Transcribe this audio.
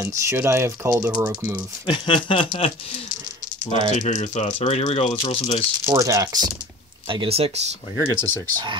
Should I have called a heroic move? Love to hear your thoughts. All right, here we go. Let's roll some dice. 4 attacks. I get a 6. Well, here gets a 6.